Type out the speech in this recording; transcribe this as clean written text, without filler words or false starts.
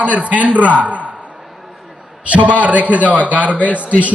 ফ্যানরা সবার রেখে যাওয়া গার্বেজ, টিস্যু।